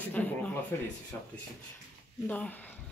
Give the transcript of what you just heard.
Și dincolo, la fel este 75. Da.